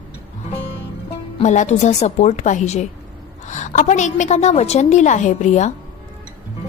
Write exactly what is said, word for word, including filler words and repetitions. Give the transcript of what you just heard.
मला तुझा सपोर्ट पाहिजे. आपण एकमेकांना वचन दिलं आहे प्रिया.